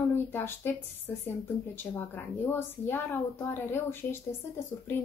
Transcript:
Te aștepți să se întâmple ceva grandios, iar autoarea reușește să te surprindă.